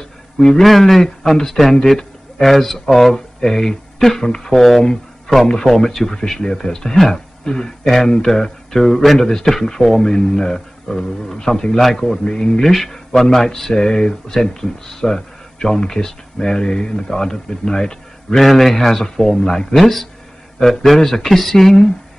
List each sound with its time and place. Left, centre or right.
0.6 s speech: centre
9.0 s a man's voice: centre
12.6 s speech: centre
13.7 s speech: centre
18.4 s speech: centre